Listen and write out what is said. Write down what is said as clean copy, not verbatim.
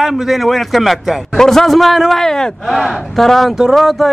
Mudayna waa inaad ka maagtahay. War saas maahana, waxay ahayd taraanturoota.